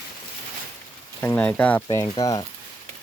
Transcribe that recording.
ข้างในก็แปลงก็